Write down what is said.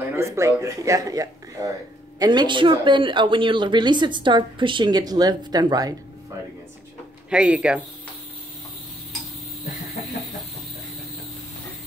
It's plain. Okay. Yeah. All right. And make sure, Ben, when you release it, start pushing it left and right. Fight against each other. Here you go.